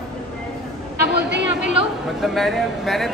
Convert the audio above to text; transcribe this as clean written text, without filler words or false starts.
क्या बोलते हैं यहाँ पे लोग? मतलब मैंने।